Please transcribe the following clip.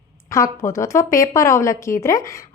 ಹಾಕ್ಬೋದು. ಅಥವಾ ಪೇಪರ್ ಅವಲಕ್ಕಿ ಇದ್ದರೆ.